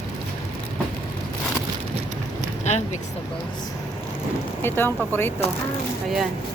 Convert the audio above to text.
Ah, vegetables. Ito ang paborito. Ayan.